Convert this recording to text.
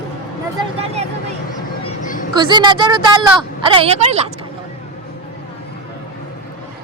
નજર ઉતાર લેજો ભાઈ. ખુશી, નજર ઉતાર લો. અરે, અહીંયા કોની લાજ કાઢો?